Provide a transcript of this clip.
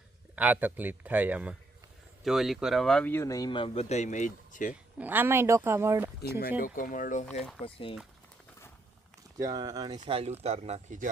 આ તકલીફ થાય આમાં. જો લીકોરા વાવ્યું ને એમાં બધાયમાં એ જ છે. આમાંય ડોકા મળે. એમાં ડોકો મળો છે, પછી જ્યાં આની સાલ ઉતાર નાખી.